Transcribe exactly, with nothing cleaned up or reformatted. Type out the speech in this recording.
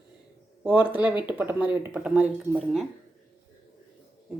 ஓரத்தில் வெட்டுப்பட்ட மாதிரி வெட்டுப்பட்ட மாதிரி இருக்கும் பாருங்கள்.